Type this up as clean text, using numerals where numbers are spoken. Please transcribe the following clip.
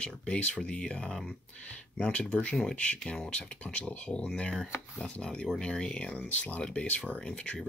Our base for the mounted version, which again, we'll just have to punch a little hole in there. Nothing out of the ordinary. And then the slotted base for our infantry.